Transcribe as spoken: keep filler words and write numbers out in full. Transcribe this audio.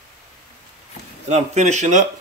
And I'm finishing up.